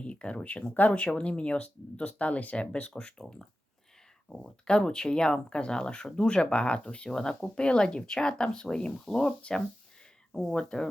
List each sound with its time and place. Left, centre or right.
0.0 s speech: left
3.0 s speech: left
10.5 s speech: left